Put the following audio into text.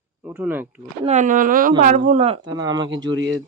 ওঠো না একটু। না না না, পারবো না। তাহলে আমাকে জড়িয়ে।